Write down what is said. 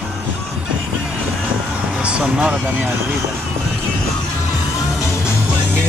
الصنارة da minha vida.